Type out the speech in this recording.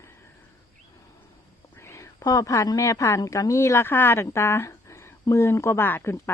พ่อพันธุ์แม่พันธุ์ก็มีราคาตั้งแต่ หมื่นกว่าบาทขึ้นไป